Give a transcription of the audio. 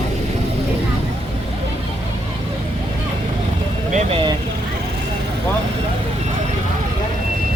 Meme.